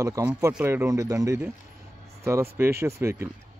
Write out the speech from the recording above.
చాలా comfort ride ఉండిద్దండి ఇది. చాలా స్పేషియస్ వెహికల్.